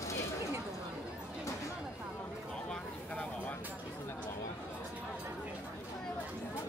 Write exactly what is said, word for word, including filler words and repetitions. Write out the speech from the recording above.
娃娃，你看到娃娃，就是那个娃娃。